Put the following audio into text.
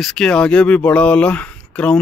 इसके आगे भी बड़ा वाला क्राउन।